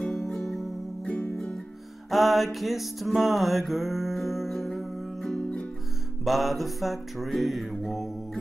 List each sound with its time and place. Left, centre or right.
0.0 s music: centre
6.2 s mantra: centre